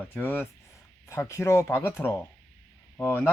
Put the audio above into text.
저 4km 바깥으로.